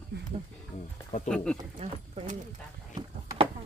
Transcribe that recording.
ประตู เอาเก้าอี้